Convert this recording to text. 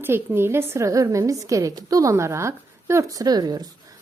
Tekniğiyle sıra örmemiz gerek. Dolanarak 4 sıra örüyoruz.